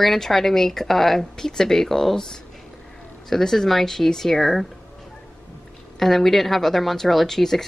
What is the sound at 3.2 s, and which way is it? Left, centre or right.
Speech, centre.